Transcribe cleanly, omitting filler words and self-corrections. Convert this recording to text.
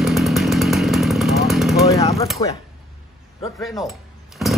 Đó, hơi hãm rất khỏe, rất dễ nổ.